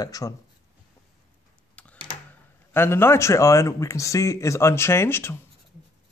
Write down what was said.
Electron. And the nitrate ion, we can see, is unchanged.